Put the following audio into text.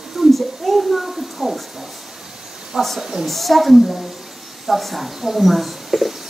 Toen ze eenmaal getroost was, was ze ontzettend blij dat ze haar oma.